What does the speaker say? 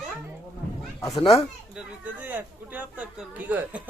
আছে না? কি কয়?